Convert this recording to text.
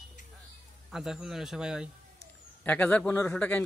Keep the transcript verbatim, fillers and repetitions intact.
হাজার পনেরোশো ভাই হয়। এক হাজার পনেরোশো টাকা।